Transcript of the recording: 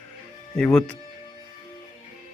И вот.